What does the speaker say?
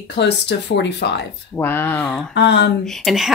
Close to 45. Wow. And